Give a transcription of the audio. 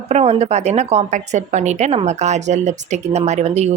அப்புறம் வந்து பார்த்திங்கன்னா காம்பேக்ட் செட் பண்ணிவிட்டு நம்ம காஜல், லிப்ஸ்டிக் இந்த மாதிரி வந்து யூஸ்.